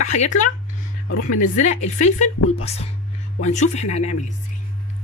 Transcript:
هيطلع. أروح منزله الفلفل والبصل وهنشوف إحنا هنعمل إزاي.